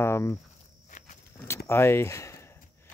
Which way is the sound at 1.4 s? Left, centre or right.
Left.